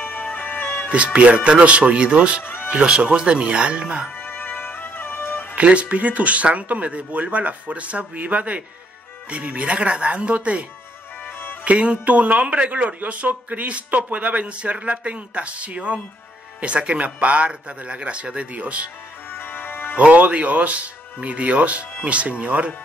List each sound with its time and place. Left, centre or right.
0.0 s music: left
0.9 s speech: right
2.4 s music: left
2.7 s speech: right
4.1 s music: left
5.6 s speech: right
11.2 s music: left
11.6 s speech: right
19.3 s music: left
20.1 s speech: right